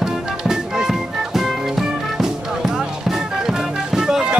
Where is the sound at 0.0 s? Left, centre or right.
Centre.